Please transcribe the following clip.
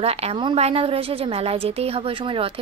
ওরা এমন বায়না ধরেছে যে মেলায় যেতেই হবে, ওই সময় রথের।